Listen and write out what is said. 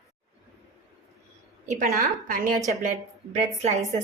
இப்போ நான் பண்ணி வச்ச பிரெட் ஸ்லைசஸ்.